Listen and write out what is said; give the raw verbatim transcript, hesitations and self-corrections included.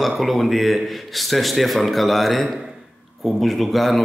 Acolo unde stă Ștefan Călare cu buzduganul.